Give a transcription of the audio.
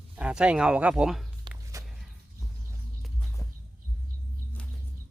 ใส่เงาครับผม